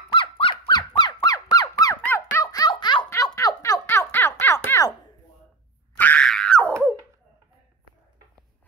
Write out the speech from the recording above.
Ow, ow, ow, ow, ow, ow, ow, ow, ow, ow. Ow!